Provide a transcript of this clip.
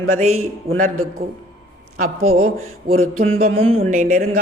என்பதை உணர்ந்துக்கோ. அப்போ ஒரு துன்பமும் உன்னை நெருங்க.